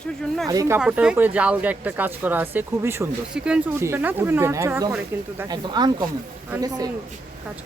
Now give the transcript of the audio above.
জন্য। আর এই কাপড়টার উপরে যে আলগা একটা কাজ করা আছে, খুবই সুন্দর। সিকোয়েন্স উঠবে না, তবে নড়াচড়া করে কিন্তু দেখেন। একদম আনকমন, ঠিক আছে? আনকমন কাজ।